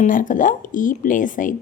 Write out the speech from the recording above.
ఉన్నారు కదా, ఈ ప్లేస్ అయితే.